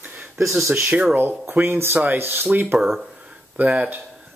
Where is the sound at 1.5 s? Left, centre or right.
Right.